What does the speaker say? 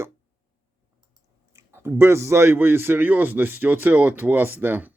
Без зайвої серйозності, оце от, власне.